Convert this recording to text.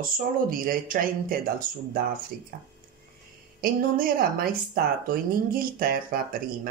Solo di recente dal Sudafrica e non era mai stato in Inghilterra prima.